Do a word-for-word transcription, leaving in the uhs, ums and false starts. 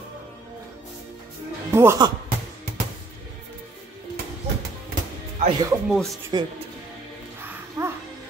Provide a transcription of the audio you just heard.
Blah! I almost tripped.